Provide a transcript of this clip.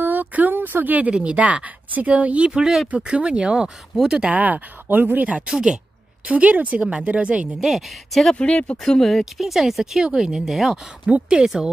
금 소개해드립니다. 지금 이 블루엘프 금은요, 모두 다 얼굴이 다 두 개로 지금 만들어져 있는데, 제가 블루엘프 금을 키핑장에서 키우고 있는데요, 목대에서